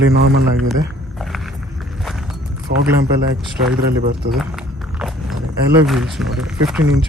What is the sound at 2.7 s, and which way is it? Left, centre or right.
Speech, right.